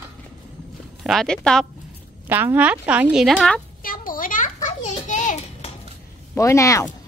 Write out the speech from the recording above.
Rồi tiếp tục. Còn hết, còn gì nữa hết? Trong bụi đó có gì kìa? Bụi nào?